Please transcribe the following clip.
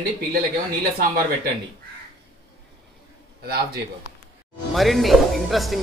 పిల్లలకేమో నీళ్ళ సాంబార్ పెట్టండి. అది ఆఫ్ చేయ బాబు. మరిన్ని ఇంట్రెస్టింగ్.